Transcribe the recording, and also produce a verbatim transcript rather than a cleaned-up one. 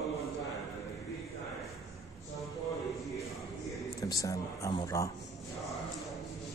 تمثال آمون رع.